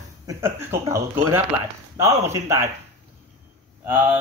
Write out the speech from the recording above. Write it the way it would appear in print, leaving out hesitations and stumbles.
Khúc đầu cuối đáp lại. Đó là một thiên tài.